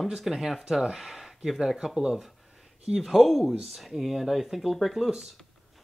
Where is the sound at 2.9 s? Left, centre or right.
Centre.